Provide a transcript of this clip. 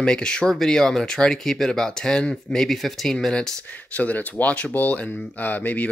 Make a short video. I'm going to try to keep it about 10, maybe 15 minutes so that it's watchable and maybe even